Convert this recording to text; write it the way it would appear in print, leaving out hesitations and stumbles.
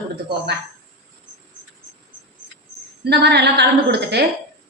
கொடுத்துக்கோங்க. இந்த மாதிரி நல்லா கலந்து கொடுத்துட்டு.